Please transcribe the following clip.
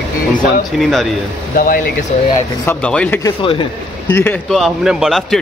उनको अच्छी नींद आ रही है। दवाई लेके सोए I think. सब दवाई लेके सोए हैं। ये तो आपने बड़ा।